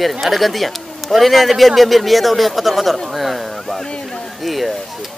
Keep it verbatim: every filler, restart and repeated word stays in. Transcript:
Biarin, ada gantinya. Oh ini ada biar biar biar biar udah kotor-kotor. Nah, bagus. Iya, sip.